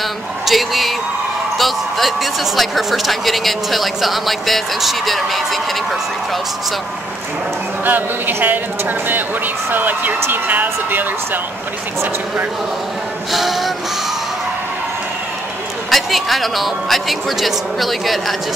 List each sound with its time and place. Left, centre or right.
0.5 s speech: centre
7.8 s speech: right
13.3 s speech: centre
15.9 s speech: centre